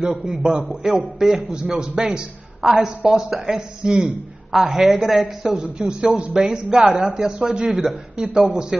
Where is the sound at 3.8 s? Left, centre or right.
Centre.